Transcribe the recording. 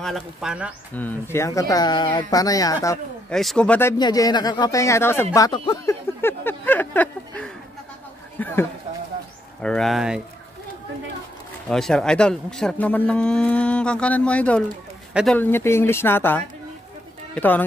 Pana. Siyang kata agpana ya. Scuba dive niya diyan nakakape nga tapos nagbatok ko. Alright. Oh, sir, idol, ang sarap naman ng kangkanan mo, idol. Idol, niya ti English nata. Ito, anong